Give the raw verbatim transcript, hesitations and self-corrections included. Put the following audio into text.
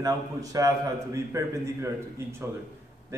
And output shafts have to be perpendicular to each other.